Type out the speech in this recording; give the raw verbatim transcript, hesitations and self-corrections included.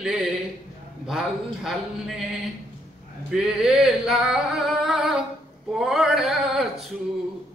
भाल हाल्ने बेला पढ्छु।